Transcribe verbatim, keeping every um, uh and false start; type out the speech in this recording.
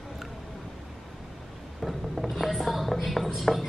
이어서 백오십 미터.